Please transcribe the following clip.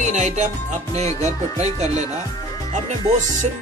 Item अपने घर पर ट्राई कर लेना। आपने बहुत।